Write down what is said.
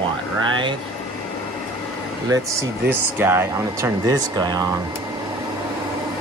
Right? Let's see this guy. I'm gonna turn this guy on.